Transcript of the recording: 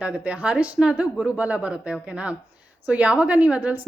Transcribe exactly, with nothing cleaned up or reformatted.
ಆಗುತ್ತೆ. ಅರಿಶಿನದು ಗುರುಬಲ ಬರುತ್ತೆ, ಓಕೆನಾ? ಸೊ ಯಾವಾಗ ನೀವು ಅದ್ರಲ್ಲಿ.